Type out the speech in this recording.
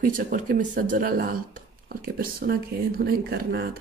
Qui c'è qualche messaggio dall'alto, qualche persona che non è incarnata.